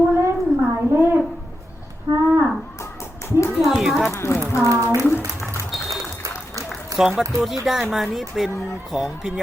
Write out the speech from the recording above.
ผู้เล่นหมายเลข 5พิชยา นี่ครับ พัฒน์ขาย สองประตูที่ได้มานี้เป็นของพิญญา